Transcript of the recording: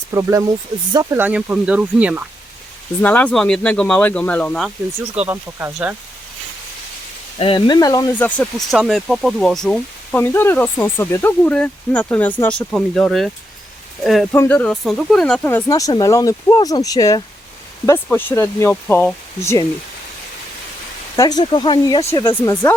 Problemów z zapylaniem pomidorów nie ma. Znalazłam jednego małego melona, więc już go Wam pokażę. My melony zawsze puszczamy po podłożu. Pomidory rosną sobie do góry, natomiast nasze pomidory rosną do góry, natomiast nasze melony płożą się bezpośrednio po ziemi. Także, kochani, ja się wezmę za